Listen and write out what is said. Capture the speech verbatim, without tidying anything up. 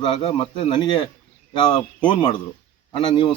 ಆಗ ಮತ್ತೆ ನನಗೆ ಫೋನ್ ಮಾಡಿದ್ರು, ಅಣ್ಣ ನೀವು.